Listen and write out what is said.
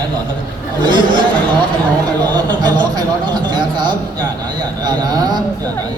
สเหรอ เฮ้ยเฮ้ยใครล้อใครล้อใครล้อใครล้อใครล้อน้องถังแก๊สครับ อย่านะอย่านะ อย่านะ อย่านะ